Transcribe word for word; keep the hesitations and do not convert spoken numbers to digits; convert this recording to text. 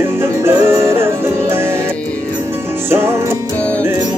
In the blood of the Lamb. Some.